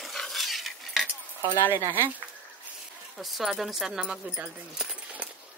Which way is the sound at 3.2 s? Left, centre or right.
Centre.